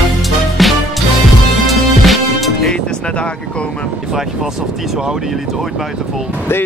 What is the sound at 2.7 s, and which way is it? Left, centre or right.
Speech, left.